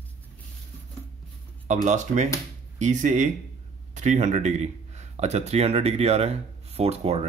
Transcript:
अब लास्ट में ई से ए 300 डिग्री, अच्छा 300 डिग्री आ रहा है फोर्थ क्वाड्रेंट।